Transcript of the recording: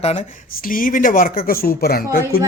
ആണ്. സ്ലീവിന്റെ വർക്കൊക്കെ സൂപ്പറാണ്.